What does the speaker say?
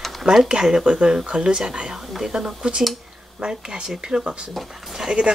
맑게 하려고 이걸 걸르잖아요. 근데 이거는 굳이 맑게 하실 필요가 없습니다. 자, 여기다.